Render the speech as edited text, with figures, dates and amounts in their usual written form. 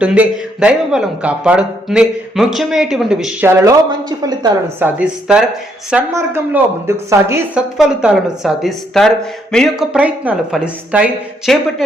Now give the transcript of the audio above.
దైవబలం కాపాడుతుంది. ముఖ్యమైనటువంటి విషయాలలో మంచి ఫలితాలను సాధిస్తారు. సన్మార్గంలో ముందుకు సాగి సత్ఫలితాలను సాధిస్తారు. మీ యొక్క ప్రయత్నాలు ఫలిస్తాయి. చేపట్టిన